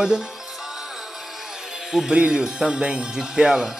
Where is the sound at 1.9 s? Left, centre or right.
Centre.